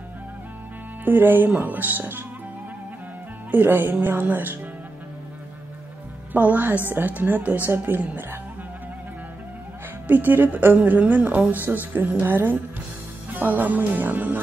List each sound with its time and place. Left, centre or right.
1.0 s a woman's voice: right
3.5 s a woman's voice: right
6.3 s a woman's voice: right
10.0 s a woman's voice: right